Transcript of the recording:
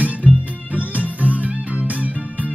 (no speech)